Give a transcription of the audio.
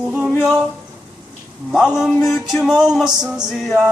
Pulum yok, malım mülküm olmasın ziyan.